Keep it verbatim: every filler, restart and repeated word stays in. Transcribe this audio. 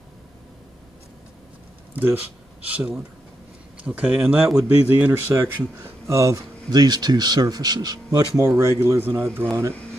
This cylinder. Okay, and that would be the intersection of these two surfaces. Much more regular than I've drawn it.